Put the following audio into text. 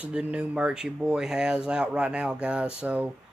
The new merch your boy has out right now, guys. So